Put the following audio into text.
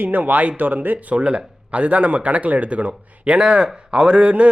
இன்னும் வாய் திறந்து சொல்லலை. அதுதான் நம்ம கணக்கில் எடுத்துக்கணும். ஏன்னா அவருன்னு